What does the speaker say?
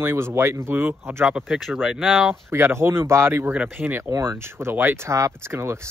It was white and blue. I'll drop a picture right now. We got a whole new body. We're gonna paint it orange with a white top. It's gonna look